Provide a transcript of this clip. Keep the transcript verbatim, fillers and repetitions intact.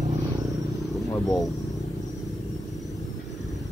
Cũng hơi buồn.